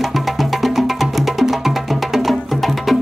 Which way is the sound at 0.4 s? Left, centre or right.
Centre.